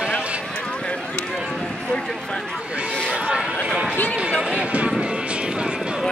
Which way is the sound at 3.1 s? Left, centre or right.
Centre.